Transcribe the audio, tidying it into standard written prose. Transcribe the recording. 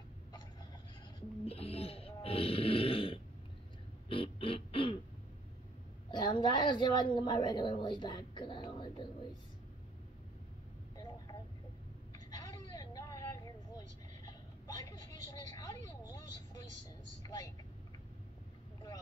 Okay, I'm trying to see if I can get my regular voice back because I don't like this voice. I don't have your. How do you not have your voice? My confusion is, how do you lose voices? Like, bro.